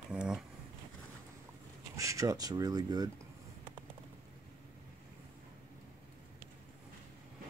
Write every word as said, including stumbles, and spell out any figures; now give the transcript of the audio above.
Yeah. Struts are really good.